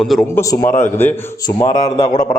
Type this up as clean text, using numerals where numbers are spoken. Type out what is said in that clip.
வந்து ரொம்ப சுமாராக இருக்குது. சுமாராக இருந்தால் கூட.